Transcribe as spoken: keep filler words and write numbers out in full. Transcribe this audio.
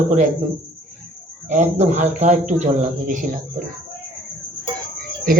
করে একদম একদম হালকা একটু জল লাগবে, বেশি লাগবে না। এটা।